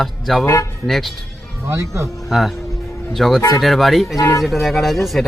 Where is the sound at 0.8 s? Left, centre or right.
Centre.